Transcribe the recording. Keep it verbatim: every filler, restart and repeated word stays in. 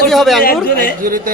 KG হবে আঙ্গুর? এক ঝুড়িতে।